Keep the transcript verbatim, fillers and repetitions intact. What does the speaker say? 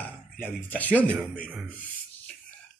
la habilitación de bomberos.